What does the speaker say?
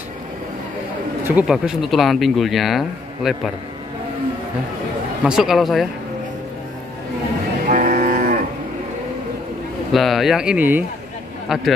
Cukup bagus untuk tulangan pinggulnya, lebar. Ya. Masuk kalau saya. Lah, yang ini ada.